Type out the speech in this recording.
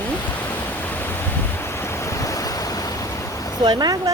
สวยมากเลย